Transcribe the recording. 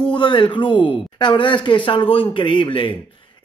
Del club. La verdad es que es algo increíble.